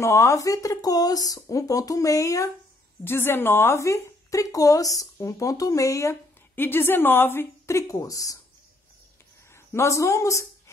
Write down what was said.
9 tricôs, 1,6, 19 tricôs, 1,6 e 19 tricôs. Nós vamos